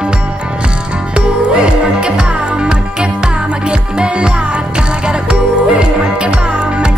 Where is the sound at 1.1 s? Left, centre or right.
Right.